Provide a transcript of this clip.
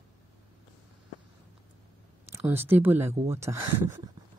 Unstable like water.